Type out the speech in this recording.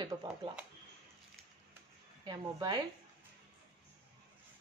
இப்போ பார்க்கலாம். என் மொபைல்.